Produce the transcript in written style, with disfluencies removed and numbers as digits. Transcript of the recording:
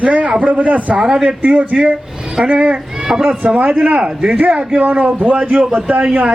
એટલે આપણે બધા સારા વ્યક્તિઓ છીએ અને આપણા સમાજના જે જે આગેવાનો, ભુવાજીઓ બધા અહીંયા.